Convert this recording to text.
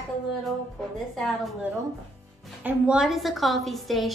A little, pull this out a little. And what is a coffee station?